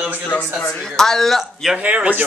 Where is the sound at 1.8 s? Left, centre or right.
Right.